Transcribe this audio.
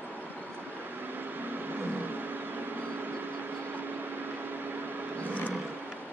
(no speech)